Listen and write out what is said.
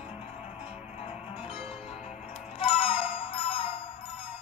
(no speech)